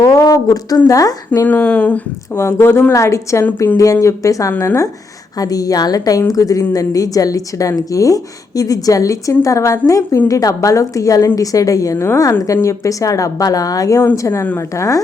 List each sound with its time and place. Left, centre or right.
0.0 s a sound: left
0.9 s a woman's voice: left
1.5 s speech: centre
2.3 s a woman's voice: left